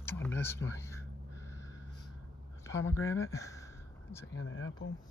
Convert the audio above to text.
I missed my pomegranate. It's an Anna apple.